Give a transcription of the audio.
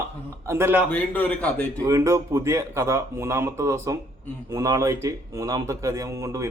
എന്തല്ല, വീണ്ടും ഒരു കഥ, വീണ്ടും പുതിയ കഥ. മൂന്നാമത്തെ ദിവസം മൂന്നാളായിട്ട് മൂന്നാമത്തെ കഥ കൊണ്ട്.